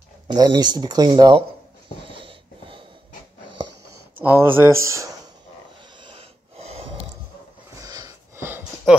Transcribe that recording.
That needs to be cleaned out. All of this.